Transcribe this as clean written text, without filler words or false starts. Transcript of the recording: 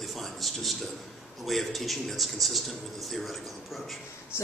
Fine. It's just a way of teaching that's consistent with the theoretical approach.